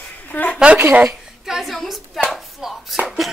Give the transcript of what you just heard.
Okay. Guys, I almost backflopped.